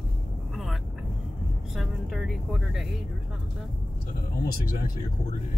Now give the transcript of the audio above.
What? 7:30, 7:45 or something? It's almost exactly 7:45.